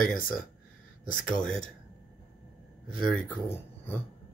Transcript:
It's the skull head. Very cool, huh?